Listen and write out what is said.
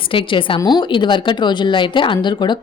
Mistake చేశాము. ఇది వరకటి రోజుల్లో అయితే అందరూ కూడా.